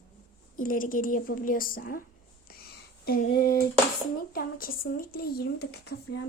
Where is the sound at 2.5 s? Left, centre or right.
Left.